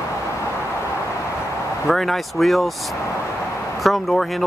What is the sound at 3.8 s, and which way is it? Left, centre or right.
Speech, centre.